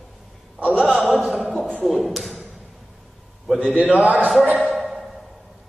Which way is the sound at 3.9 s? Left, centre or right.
Right.